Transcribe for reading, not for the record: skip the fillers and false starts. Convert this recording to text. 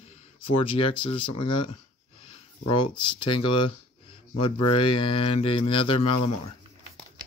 4 GXs or something like that. Ralts, Tangela, Mudbray, and another Malamar.